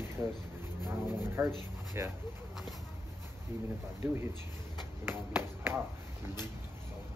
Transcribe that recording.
Because I don't want to hurt you. Yeah. Even if I do hit you, it won't be as powerful. Mm-hmm. So.